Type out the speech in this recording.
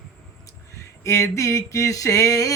এদিকে সে।